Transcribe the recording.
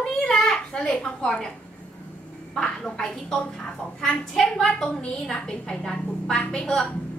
นี่แหละเสลดพังพรเนี่ย ปะลงไปที่ต้นขาของท่าน เช่นว่าตรงนี้นะเป็นไขดันคุณปะไปเถอะ